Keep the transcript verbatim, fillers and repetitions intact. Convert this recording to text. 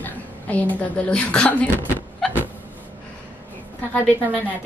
Ayan, nagagalaw yung camera. Kakabit naman natin.